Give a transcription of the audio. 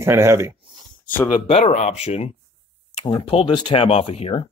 Kind of heavy. So the better option, we're going to pull this tab off of here.